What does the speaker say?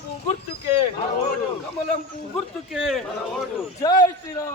గుర్తుకే, కమలం పువ్వు గుర్తుకే. జై శ్రీరామ్.